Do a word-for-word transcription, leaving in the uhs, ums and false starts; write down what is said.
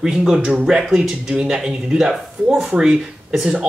where you can go directly to doing that, and you can do that for free. This is